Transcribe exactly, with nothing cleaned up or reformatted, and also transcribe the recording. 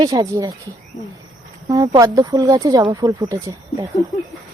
সাজিয়ে রাখি। আমার পদ্ম ফুল গাছে জবা ফুল ফুটেছে, দেখো।